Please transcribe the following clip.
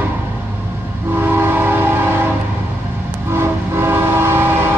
(no speech)